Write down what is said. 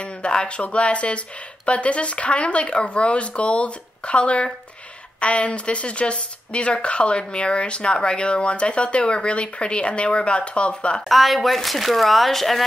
The actual glasses, but this is kind of like a rose gold color, and this is just, these are colored mirrors, not regular ones. I thought they were really pretty, and they were about 12 bucks. I went to Garage and